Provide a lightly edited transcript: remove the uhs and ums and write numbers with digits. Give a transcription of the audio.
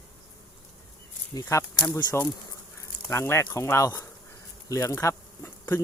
นี่ครับท่านผู้ชม รังแรกของเรา เหลืองครับ